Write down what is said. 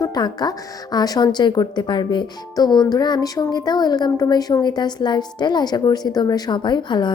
টাকা সঞ্চয় করতে পারবে। তো বন্ধুরা, আমি Sangeeta, welcome to my Sangeeta's lifestyle. আশা করছি তোমরা সবাই ভালো।